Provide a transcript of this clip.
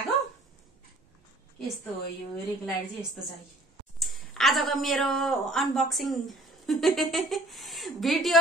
यस्तो हो यो ring light चाहिँ यस्तो छ। आजको मेरो अनबक्सिङ भिडियो।